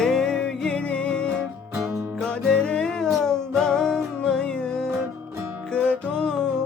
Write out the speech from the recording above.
Sevgilim, kadere aldanmayıp kıt.